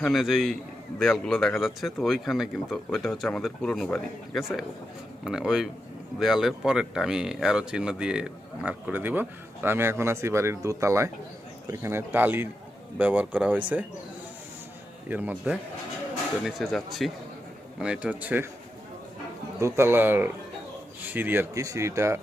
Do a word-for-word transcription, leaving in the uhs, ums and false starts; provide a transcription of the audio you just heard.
এখানে যেই দেয়ালগুলো দেখা যাচ্ছে, তো ওইখানে কিন্তু ওইটা হচ্ছে আমাদের পুরনো বাড়ি, ঠিক আছে? মানে ওই দেয়ালের পরেরটা আমি অ্যারো চিহ্ন দিয়ে মার্ক করে দিব। তো আমি এখন আছি বাড়ির দোতলায়। তো এখানে টালি ব্যবহার করা হয়েছে এর মধ্যে। তো নিচে যাচ্ছি, মানে এটা হচ্ছে দোতলার সিঁড়ি আর কি, সিঁড়িটা।